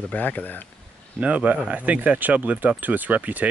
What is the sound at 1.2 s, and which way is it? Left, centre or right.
Speech, right.